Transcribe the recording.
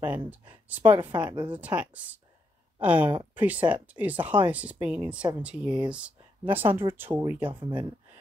Spend, despite the fact that the tax precept is the highest it's been in 70 years, and that's under a Tory government.